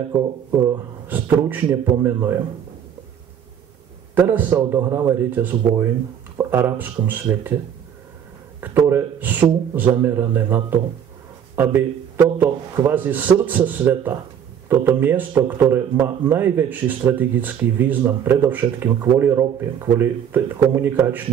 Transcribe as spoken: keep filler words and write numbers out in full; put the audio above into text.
Nejako stručne pomenujem. Teraz sa odohráva reťaz vojen v arabskom svete, ktoré sú zamerané na to, aby toto kvázi srdce sveta, toto miesto, ktoré má najväčší strategický význam, predovšetkým kvôli rope, kvôli komunikačným